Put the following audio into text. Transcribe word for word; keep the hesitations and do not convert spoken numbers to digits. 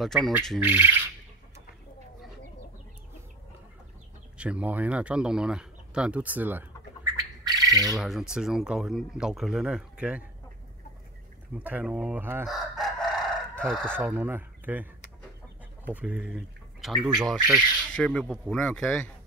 Cho nó chỉ chỉ mò hay là trong đông nó này,但都吃了，然后还是吃这种高老客了呢，OK。我太nó还太不少nó呢，OK。Hopefully 长度上谁谁没不补呢，OK。